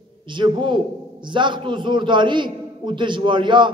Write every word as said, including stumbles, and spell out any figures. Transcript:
Ji bo zext û zordarî û dijwariya.